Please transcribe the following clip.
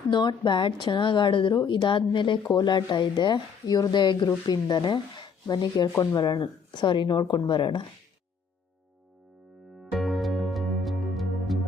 Not bad, ಚೆನ್ನಾಗಿ ಆಡಿದ್ರು. ಇದಾದಮೇಲೆ ಕೋಲಾಟ ಇದೆ ಇವ್ರದ್ದೇ ಗ್ರೂಪಿಂದನೇ. ಬನ್ನಿ ಕೇಳ್ಕೊಂಡು ಬರೋಣ, ಸಾರಿ ನೋಡ್ಕೊಂಡು ಬರೋಣ.